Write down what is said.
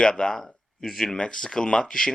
Ya da üzülmek, sıkılmak kişinin